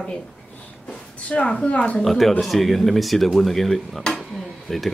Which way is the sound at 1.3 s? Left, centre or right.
Left.